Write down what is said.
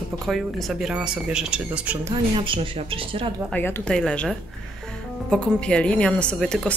Do pokoju i zabierała sobie rzeczy do sprzątania, przynosiła prześcieradła, a ja tutaj leżę. Po kąpieli miałam na sobie tylko